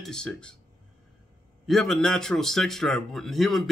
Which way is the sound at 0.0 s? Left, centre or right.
Centre.